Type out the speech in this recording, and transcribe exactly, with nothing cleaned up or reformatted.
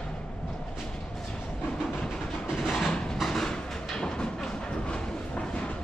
(no speech)